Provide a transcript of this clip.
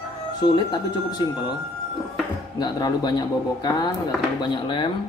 Sulit tapi cukup simple, nggak terlalu banyak bobokan, nggak terlalu banyak lem.